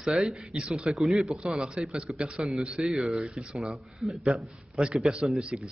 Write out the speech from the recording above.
Ils sont très connus et pourtant à Marseille, presque personne ne sait qu'ils sont là. Presque personne ne sait qu'ils